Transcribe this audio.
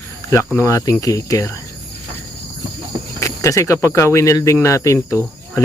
Lock ng ating kicker. Kasi kapag ka winelding natin to,